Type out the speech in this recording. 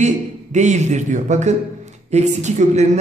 Değildir diyor. Bakın eksi 2 köklerinden.